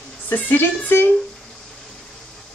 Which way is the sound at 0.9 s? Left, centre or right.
Left.